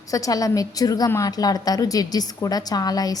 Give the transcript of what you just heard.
So చాలా మెచ్యూర్గా మాట్లాడతారు. Judges కూడా చాలా.